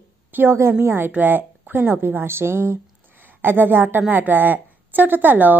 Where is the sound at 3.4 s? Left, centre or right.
Right.